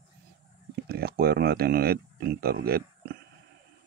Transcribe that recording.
I-acquire natin ulit yung target.